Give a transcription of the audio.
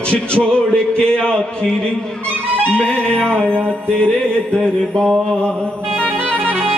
छोड़ के आखिर मैं आया तेरे दरबार।